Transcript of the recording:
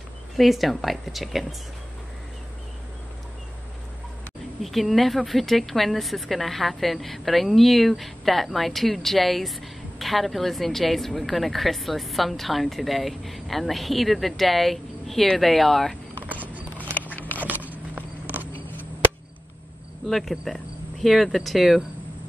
Please don't bite the chickens. You can never predict when this is going to happen, but I knew that my two jays, caterpillars and jays, were going to chrysalis sometime today. And the heat of the day, here they are. Look at them. Here are the two.